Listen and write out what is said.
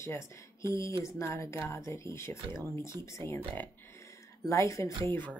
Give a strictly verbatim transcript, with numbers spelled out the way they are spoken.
Yes. He is not a God that he should fail. And he keeps saying that. Life and favor.